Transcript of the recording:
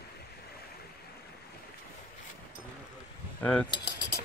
Evet.